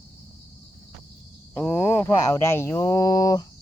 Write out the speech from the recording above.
โอ้ พอเอาได้อยู่